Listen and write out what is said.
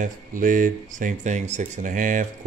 Lid, same thing, 6.5.